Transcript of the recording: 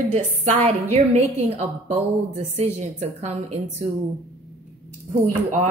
Deciding, you're making a bold decision to come into who you are.